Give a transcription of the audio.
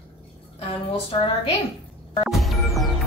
And we'll start our game.